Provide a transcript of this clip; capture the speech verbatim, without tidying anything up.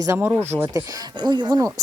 Заморожувати. Ой, воно.